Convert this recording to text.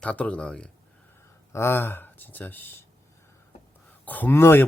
다 떨어져 나가게. 아, 진짜 씨. 겁나게.